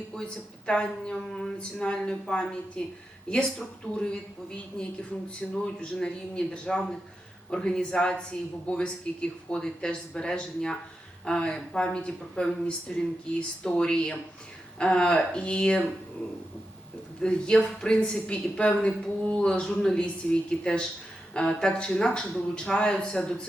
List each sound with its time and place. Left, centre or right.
0.1 s a man's voice: centre
17.2 s a man's voice: centre